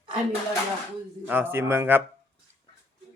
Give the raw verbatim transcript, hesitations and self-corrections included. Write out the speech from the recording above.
อันนี้เราอยากพูด เอาซิมเมืองครับ